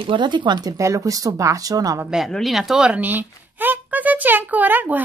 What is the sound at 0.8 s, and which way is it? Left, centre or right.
Speech, right.